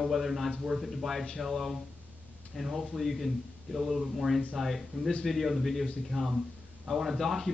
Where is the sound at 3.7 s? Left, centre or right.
Centre.